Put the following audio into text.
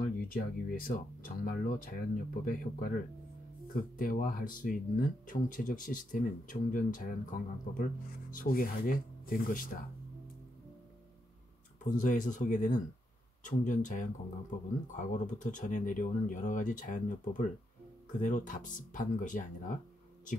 유지하기 위해서 정말로 자연요법의 효과를 극대화할 수 있는 총체적 시스템인 총전자연건강법을 소개하게 된 것이다. 본서에서 소개되는 총전자연건강법은 과거로부터 전해 내려오는 여러가지 자연요법을 그대로 답습한 것이 아니라